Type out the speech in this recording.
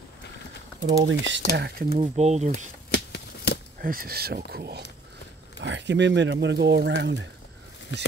With all these stacked and moved boulders. This is so cool. All right, give me a minute. I'm going to go around and see.